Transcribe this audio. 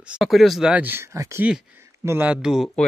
Uma curiosidade, aqui no lado